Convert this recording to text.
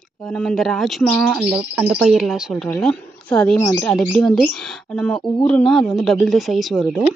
நம்ம இந்த ராஜ்மா அந்த பயிரெலாம் சொல்கிறோம்ல, ஸோ அதே மாதிரி அது எப்படி வந்து நம்ம ஊறுனா அது வந்து double the size வருதோ.